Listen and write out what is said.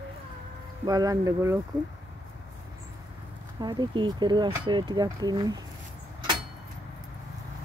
බලන්නකො ලොකු. හරි කීකරු අශ්වයෝ ටිකක් ඉන්නේ.